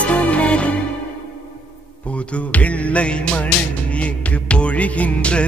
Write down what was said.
சொன்னது? புது வெள்ளை மழை இங்கு பொழிகின்றது.